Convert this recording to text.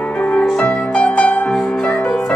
我还是不能和你。